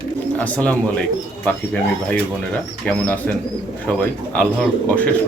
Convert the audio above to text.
আসসালামু আলাইকুম পাখিপ্রেমী ভাই ও বোনেরা, কেমন আছেন সবাই? আল্লাহর অশেষ।